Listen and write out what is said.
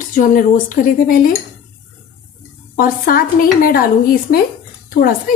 जो हमने रोस्ट करे थे पहले, और साथ में ही मैं डालूंगी इसमें थोड़ा सा।